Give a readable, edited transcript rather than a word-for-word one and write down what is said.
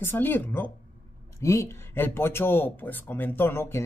Salir, ¿no? Y el Pocho pues comentó, ¿no? Que